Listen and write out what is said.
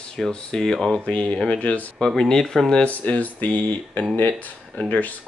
You'll see all the images. What we need from this is the init underscore